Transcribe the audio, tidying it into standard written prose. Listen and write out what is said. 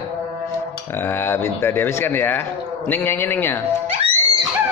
Ah, minta dihabiskan ya. Neng nyanyi nengnya.